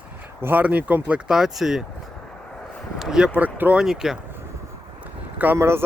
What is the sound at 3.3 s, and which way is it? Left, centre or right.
Speech, right.